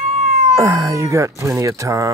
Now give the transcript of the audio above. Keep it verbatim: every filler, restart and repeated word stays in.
Uh, you got plenty of time.